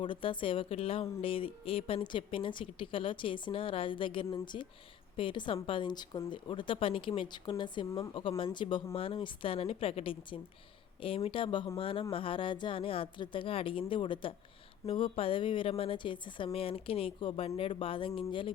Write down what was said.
ఉడుత సేవకుడిలా ఉండేది. ఏ పని చెప్పినా చిటికెలో చేసి రాజు దగ్గర మంచి పేరు సంపాదించుకుంది. ఉడుత పనికి మెచ్చుకున్న సింహం ఒక మంచి బహుమానం ఇస్తానని ప్రకటించింది. ఏమిటా బహుమానం మహారాజా అని ఆతృతగా అడిగింది ఉడుత. నువ్వు పదవీ విరమణ చేసే సమయానికి నీకు ఓ బండెడు బాదం గింజలు.